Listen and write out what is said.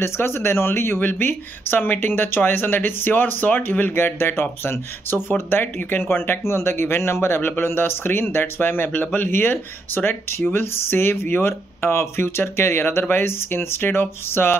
Discuss, then only you will be submitting the choice, and that is sure shot you will get that option. So for that you can contact me on the given number available on the screen. That's why I'm available here, so that you will save your future career. Otherwise, instead of